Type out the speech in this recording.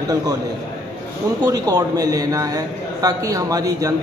Medical college, उनको record में लेना है ताकि हमारी जनता।